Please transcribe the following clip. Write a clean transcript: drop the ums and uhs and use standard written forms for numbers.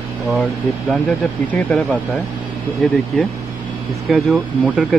और ये प्लांजर जब पीछे की तरफ आता है तो ये देखिए इसका जो मोटर का